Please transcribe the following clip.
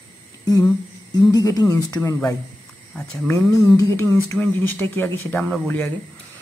In indicating instrument by. আচ্ছা, mainly indicating instrument জিনিসটা কি আগে সেটা আমরা বলি আগে।